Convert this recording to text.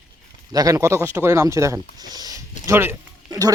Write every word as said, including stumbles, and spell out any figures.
দেখেন কত কষ্ট করে নামছে, দেখেন ঝরে ঝরে।